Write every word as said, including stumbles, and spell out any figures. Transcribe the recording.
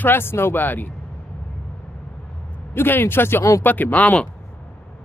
Trust nobody. You can't even trust your own fucking mama.